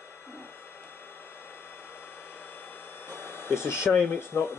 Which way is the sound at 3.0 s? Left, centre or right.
Left.